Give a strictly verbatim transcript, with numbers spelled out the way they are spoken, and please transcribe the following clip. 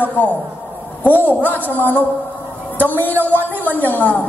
แล้วก็ กูราชมานพ จะมีรางวัลให้มันอย่างงาม